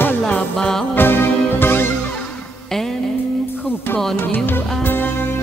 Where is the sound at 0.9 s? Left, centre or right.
Left.